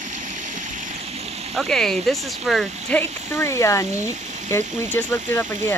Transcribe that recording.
Okay, this is for take 3 on it. We just looked it up again.